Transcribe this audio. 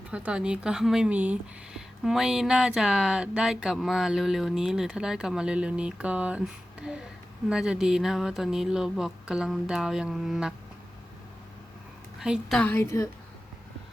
เพราะตอนนี้ก็ไม่มี ไม่น่าจะได้กลับมาเร็วๆนี้ หรือถ้าได้กลับมาเร็วๆนี้ก็ น่าจะดีนะเพราะตอนนี้Roblox กำลัง down อย่างหนัก ให้ตายเถอะ